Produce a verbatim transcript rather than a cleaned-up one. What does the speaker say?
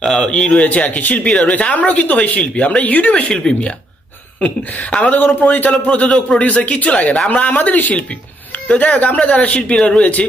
ই রয়েছে আর কি, শিল্পীরা রয়েছে। আমরাও কিন্তু ভাই শিল্পী, আমরা ইউটিউবের শিল্পী মিয়া, আমাদের কোনো পরিচালক, প্রযোজক, প্রডিউসার কিচ্ছু লাগে না, আমরা আমাদেরই শিল্পী। তো যাই হোক, আমরা যারা শিল্পীরা রয়েছি।